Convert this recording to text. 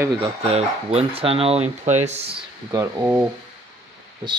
We got the wind tunnel in place. We got all the